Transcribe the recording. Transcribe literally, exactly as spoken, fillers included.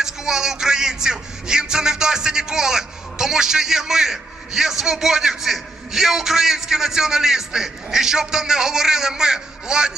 Цькували українців. Їм це не вдасться ніколи, тому що є ми, є свободівці, є українські націоналісти. І що б там не говорили, ми ладні.